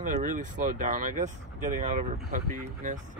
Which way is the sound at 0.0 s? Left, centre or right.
Right.